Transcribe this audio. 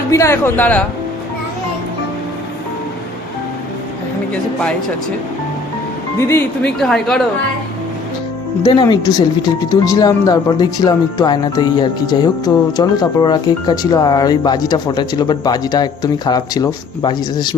লাগবি না এখন, দাঁড়া। এখানে কি আছে? পায়েস আছে। দিদি, তুমি একটু হাই করো। দেন আমি একটু সেলফি টেলফি তুলছিলাম, তারপর দেখছিলাম একটু আয়নাতে এই আর কি। যাই হোক, তো চলো, তারপর ওরা কেক কাটছিল আর ওই বাজিটা ফোটাচ্ছিল, বাট বাজিটা একদমই খারাপ ছিল। বাজিটা শেষ।